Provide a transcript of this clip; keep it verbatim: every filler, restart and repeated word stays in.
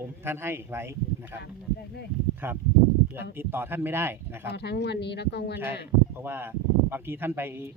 ท่านให้ไว้นะครับ ได้เลย ครับเผื่อติดต่อท่านไม่ได้นะครับ เอาทั้งวันนี้แล้วก็วันห ใช่ น้า เพราะว่าบางทีท่านไป